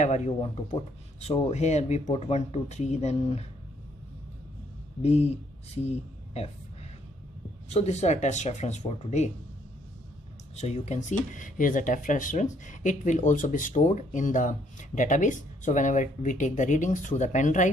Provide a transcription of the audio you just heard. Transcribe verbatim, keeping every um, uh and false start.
You want to put. So here we put one two three, then D C F. So this is our test reference for today. So you can see here's a test reference. It will also be stored in the database. So whenever we take the readings through the pen drive,